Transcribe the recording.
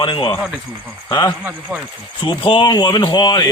หนึ่งวะ พ่อได้สูบครับ ฮะ มันมาจะพ่อได้สูบ สูบพองวะเป็นฮอนี่